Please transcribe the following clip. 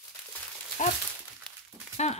Hop. Un.